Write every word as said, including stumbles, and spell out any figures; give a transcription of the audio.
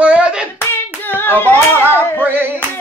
Worthy of all our praise.